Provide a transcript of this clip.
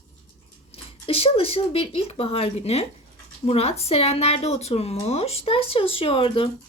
Işıl ışıl bir ilkbahar günü Murat serenlerde oturmuş ders çalışıyordu.